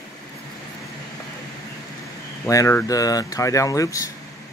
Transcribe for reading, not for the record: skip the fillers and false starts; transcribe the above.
Lanard tie down loops.